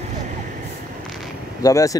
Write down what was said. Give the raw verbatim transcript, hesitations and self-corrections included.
Vous avez assez.